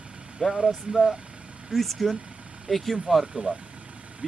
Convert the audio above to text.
Ve arasında 3 gün ekim farkı var.